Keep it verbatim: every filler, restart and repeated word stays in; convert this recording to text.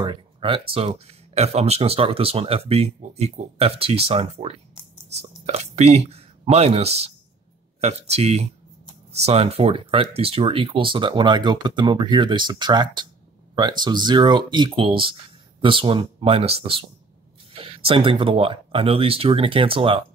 Right? So F, I'm just gonna start with this one. F B will equal F T sine forty. So F B minus F T sine forty, right? These two are equal so that when I go put them over here, they subtract, right? So zero equals this one minus this one. Same thing for the Y. I know these two are gonna cancel out.